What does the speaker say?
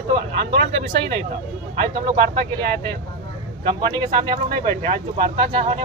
तो आंदोलन का विषय ही नहीं था। आज तो हम लोग वार्ता के लिए आए थे, कंपनी के सामने हम लोग नहीं बैठे। आज जो वार्ता जहाँ होने।